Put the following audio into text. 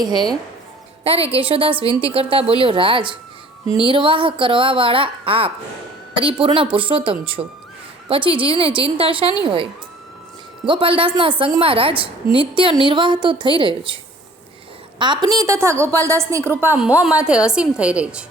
હે. ત્યારે કેશવદાસ વિનંતી કરતા બોલ્યો, રાજ, નિર્વાહ કરવાવાળા આપ પરિપૂર્ણ પુરુષોત્તમ છો, પછી જીવને ચિંતા શાની હોય? ગોપાલદાસના સંગમાં રાજ નિત્ય નિર્વાહ તો થઈ રહ્યો છે. આપની તથા ગોપાલદાસની કૃપા મોં માથે અસીમ થઈ રહી છે.